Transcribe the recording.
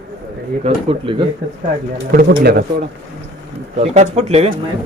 काच फुटली का? पुढे फुटल्या का? काच फुटले.